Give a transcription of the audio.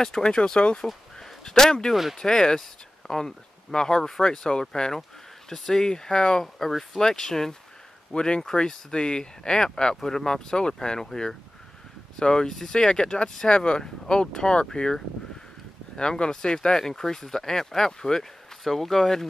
Intro Solarful. Today I'm doing a test on my Harbor Freight solar panel to see how a reflection would increase the amp output of my solar panel here. So you see, I just have an old tarp here, and I'm going to see if that increases the amp output. So we'll go ahead and